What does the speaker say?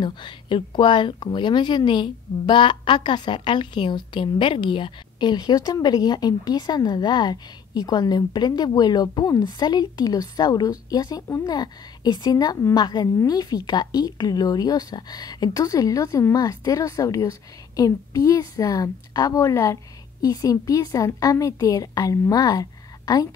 El cual, como ya mencioné, va a cazar al Geosternbergia. El Geosternbergia empieza a nadar y cuando emprende vuelo, ¡pum!, sale el Tylosaurus y hace una escena magnífica y gloriosa. Entonces los demás pterosaurios empiezan a volar y se empiezan a meter al mar.